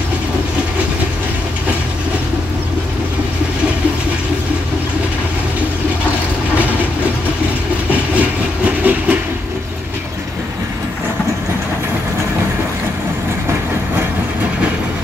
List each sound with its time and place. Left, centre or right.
7.9 s train: centre